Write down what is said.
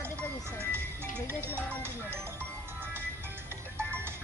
Madhya Pradesh sir. Brijesh Nagar అంటున్నారు.